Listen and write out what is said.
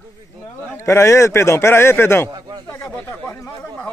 Pera aí, Pedrão, pera aí, Pedrão.